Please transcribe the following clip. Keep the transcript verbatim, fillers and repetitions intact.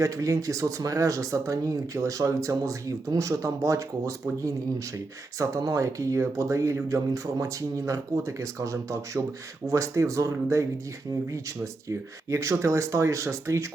В ленті соцмережі, сатаніють і лишаються мозгів, тому що там батько, господин інший, сатана, який подає людям інформаційні наркотики, скажімо так, щоб увести взор людей від їхньої вічності. І якщо ти листаєш стрічку